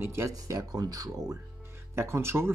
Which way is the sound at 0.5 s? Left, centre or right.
Right.